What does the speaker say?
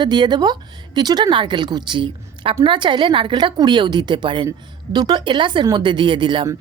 দিয়ে দেবো কিছুটা নারকেল কুচি। আপনারা চাইলে নারকেলটা কুড়িয়েও দিতে পারেন। দুটো এলাচের মধ্যে দিয়ে দিলাম।